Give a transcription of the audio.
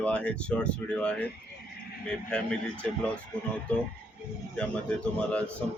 आहेत, shorts video आहेत. मी फॅमिलीचे ब्लॉग्स बनवतो, त्यामध्ये तुम्हाला.